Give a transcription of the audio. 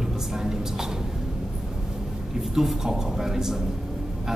To personalize names also. If you do comparison.